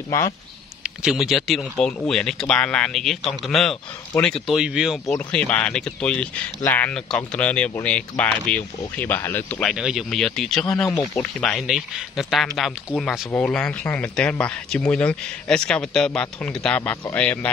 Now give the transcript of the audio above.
មកជាងមួយយកទៀតបងប្អូន។ អូយ អានេះក្បាលឡាននេះគេកុងតឺន័រ អូ នេះកតុយវាបងប្អូនគ្នាបាទ នេះកតុយឡានកុងតឺន័រនេះបងប្អូន នេះក្បាលវាបងប្អូនគ្នាបាទ។ ឥឡូវទុកឡើងហ្នឹង យើងមកយកទៀតចឹងណាបងប្អូនគ្នាបាទ។ នេះនៅតាមដើមតកូនបាទ សវោឡានខ្លាំងមែនតើបាទ ជាមួយនឹង excavator បាទ ធុនកតាបាទ ក៏អែមដែរ។